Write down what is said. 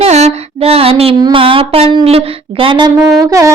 దానిమ్మ పండ్లు ఘనముగా.